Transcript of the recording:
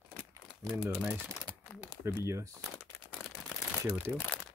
And then the nice rabbit ears. She have a tail.